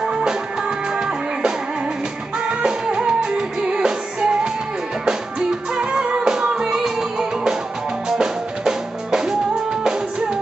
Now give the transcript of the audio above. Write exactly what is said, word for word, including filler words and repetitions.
My hand, I heard you say, depend on me. Close your